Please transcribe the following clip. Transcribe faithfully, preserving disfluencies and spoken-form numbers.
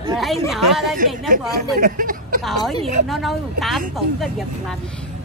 Thấy nhỏ đó chị nó vợ mình hỏi nhiều, nó nói tám cũng có giật mình.